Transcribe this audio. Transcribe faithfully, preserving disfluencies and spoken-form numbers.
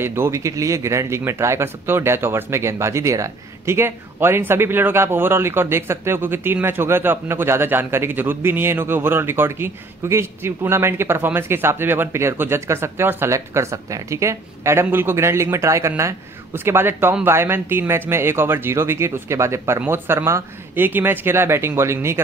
ये दो विकेट लिए, ग्रैंड लीग में ट्राई कर सकते हो, डेथ ओवर्स में गेंदबाजी दे रहा है, ठीक है। और इन सभी प्लेयरों का आप ओवरऑल रिकॉर्ड देख सकते हो, क्योंकि तीन मैच हो गए तो अपने को ज्यादा जानकारी की जरूरत भी नहीं है इनके ओवरऑल रिकॉर्ड की, क्योंकि इस टूर्नामेंट के परफॉर्मेंस के हिसाब से भी अपन प्लेयर को जज कर सकते हैं और सेलेक्ट कर सकते हैं, ठीक है। एडम गुल को ग्रैंड लीग में ट्राई करना है। उसके बाद है टॉम वायमैन, तीन मैच में एक over zero wicket. उसके बाद है प्रमोद शर्मा, एक ही मैच खेला है, बैटिंग बॉलिंग नहीं कर।